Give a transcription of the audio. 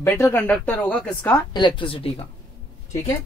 Better conductor होगा किसका, electricity का, ठीक है।